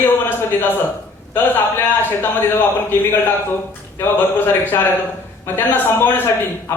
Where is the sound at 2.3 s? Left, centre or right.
Left.